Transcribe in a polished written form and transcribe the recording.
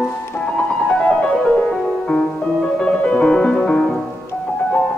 (no speech)